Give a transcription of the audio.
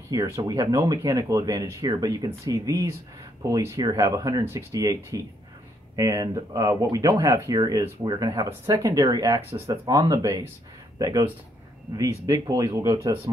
Here. So we have no mechanical advantage here, but you can see these pulleys here have 168 teeth. And what we don't have here is we're going to have a secondary axis that's on the base that goes, these big pulleys will go to a